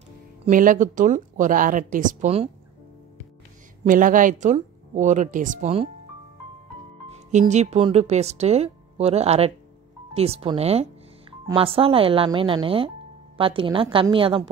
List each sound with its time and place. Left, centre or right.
0.5 s speech: right
3.8 s speech: right
7.3 s a woman's voice: right